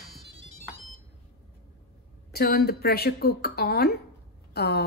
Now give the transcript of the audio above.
Turn the pressure cook on.